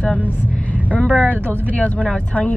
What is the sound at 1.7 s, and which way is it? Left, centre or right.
Speech, left.